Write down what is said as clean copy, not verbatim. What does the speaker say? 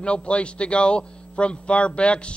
No Place to Go from far back.